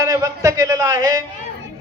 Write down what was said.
व्यक्त केलेला आहे.